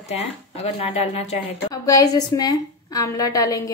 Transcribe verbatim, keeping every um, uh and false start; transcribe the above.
हैं, अगर ना डालना चाहे तो। अब गाइस इसमें आंवला डालेंगे।